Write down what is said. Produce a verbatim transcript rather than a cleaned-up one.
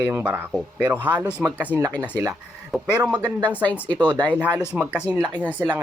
Yung barako. Pero halos magkasinlaki na sila. Pero magandang signs ito dahil halos magkasinlaki na sila.